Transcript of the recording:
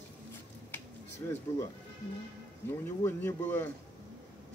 Связь была. Но у него не было.